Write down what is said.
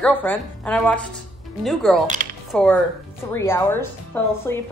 Girlfriend, and I watched New Girl for 3 hours, fell asleep.